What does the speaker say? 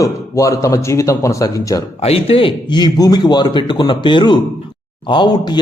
వారు తమ జీవితం కొనసాగించారు. అయితే ఈ భూమికి వారు పెట్టుకున్న పేరు ఆవుటియ.